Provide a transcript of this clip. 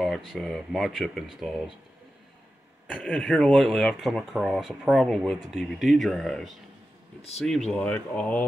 Modchip installs. And here lately, I've come across a problem with the DVD drives. It seems like all